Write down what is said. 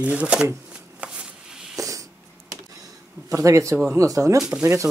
Из Уфы. Продавец его, у нас дал мед, продавец его.